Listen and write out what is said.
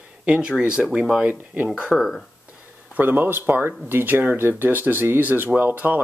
Injuries that we might incur. For the most part, degenerative disc disease is well tolerated.